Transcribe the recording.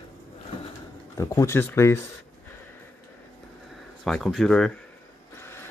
The coach's place. It's my computer.